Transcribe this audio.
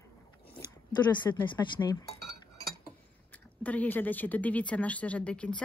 Дуже ситний, смачний. Дорогі глядачі, додивіться наш сюжет до кінця.